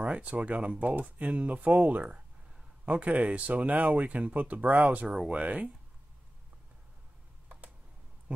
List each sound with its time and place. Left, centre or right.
0.0 s a sound: right
0.3 s speech: right
5.0 s speech: centre
5.3 s speech: right